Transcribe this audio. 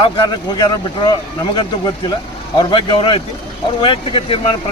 ಯಾವ ಕಾರಣಕ್ಕೆ ಹೋಗ್ಯಾರೋ ಬಿಟ್ಟರೋ ನಮಗಂತೂ ಗೊತ್ತಿಲ್ಲ. ಅವ್ರ ಬಗ್ಗೆ ಗೌರವ ಐತಿ. ಅವ್ರ ವೈಯಕ್ತಿಕ ತೀರ್ಮಾನ.